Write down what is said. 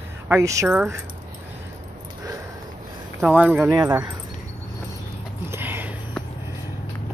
Are you sure? Don't let him go near there. Okay.